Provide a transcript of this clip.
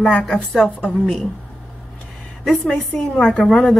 Lack of self of me. This may seem like a run-of-the